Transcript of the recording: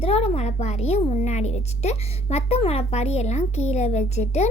புத்தரோட முளைப்பாரியை முன்னாடி வச்சுட்டு மற்ற முளைப்பாரி எல்லாம் கீழே வச்சுட்டு.